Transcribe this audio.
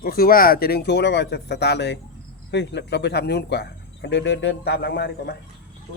ก็คือว่าจะดึงโช้คแล้วก็จะสตาร์ทเลย เฮ้ยเราไปทำนู่นกว่าเดินเดินเดินตามหลังมาดีกว่าไหม